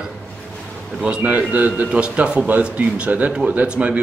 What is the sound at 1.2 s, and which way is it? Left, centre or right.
A man's voice, right.